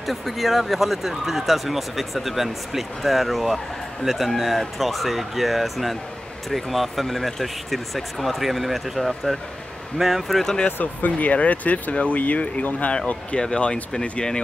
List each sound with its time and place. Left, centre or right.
0.0 s speech: centre
10.8 s speech: left